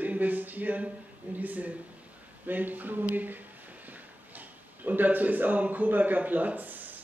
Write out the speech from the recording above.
Investieren in diese Weltchronik. Und dazu ist auch am Koburger Platz